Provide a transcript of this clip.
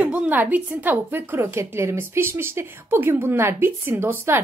Bunlar bitsin, tavuk ve kroketlerimiz pişmişti. Bugün bunlar bitsin dostlar.